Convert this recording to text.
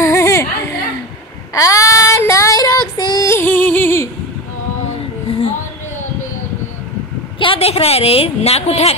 नहीं रॉक्सी, क्या देख रहा है रे? नाक उठा।